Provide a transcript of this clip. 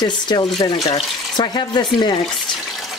Distilled vinegar. So I have this mixed.